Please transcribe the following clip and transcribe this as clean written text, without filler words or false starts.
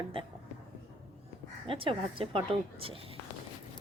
দেখো, আচ্ছা ভাবছে ফটো উঠছে।